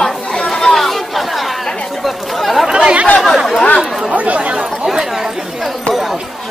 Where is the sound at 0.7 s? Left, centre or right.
Centre.